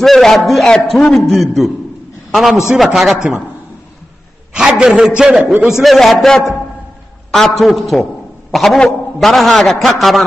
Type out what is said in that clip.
Leeyahay haddii aad tuugi diiddo ama musiiba kaaga timan. Xagga rajada wuxuu isleeyahay haddaad aad tuugto waxbuu danahaaga ka qaban.